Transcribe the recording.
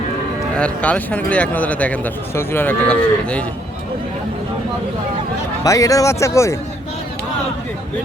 আর কালেকশনগুলি এক নজরে দেখেন দর্শক, চোখ জোড়ার একটা কালেকশন। এই যে ভাই, এটার বাচ্চা কই?